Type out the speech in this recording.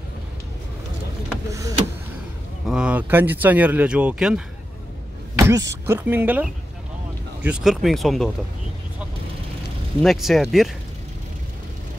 Кондиционер эле жок экен. 140 миң беле? 140 миң сом деп атат. Nexia 1.